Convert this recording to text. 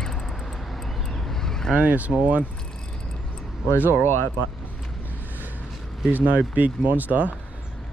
Only a small one. Well, he's alright, but he's no big monster.